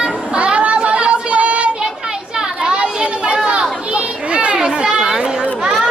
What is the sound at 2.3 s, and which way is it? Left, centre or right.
Children playing, right.